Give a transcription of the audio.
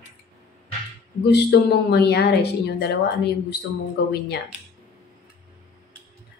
Gusto mong mangyari sa inyong dalawa? Ano yung gusto mong gawin niya?